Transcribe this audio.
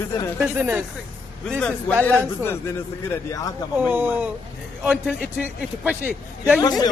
Business. This is Business, wani irin business ne na secret ya haka, Mama Iman? Oh, until it fashe. Then you